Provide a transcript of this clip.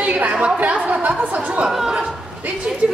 Играе, ама трябва вратата се чува, разбираш? Те че ти.